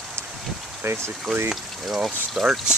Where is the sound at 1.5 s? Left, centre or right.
Centre.